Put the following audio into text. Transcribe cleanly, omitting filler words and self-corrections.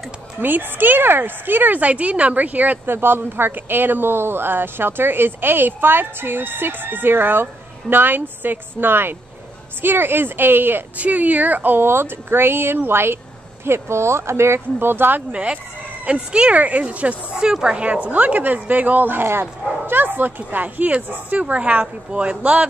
Meet Skeeter. Skeeter's ID number here at the Baldwin Park Animal Shelter is A5260969. Skeeter is a 2-year-old gray and white pit bull, American Bulldog mix. And Skeeter is just super handsome. Look at this big old head. Just look at that. He is a super happy boy. Loves